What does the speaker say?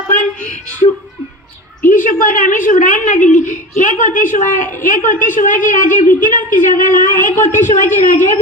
पण ही शपथ आम्ही शिवरायांना दिली. एक होते शिवाजी राजे, भीती नव्हती जगाला. एक होते शिवाजी राजे.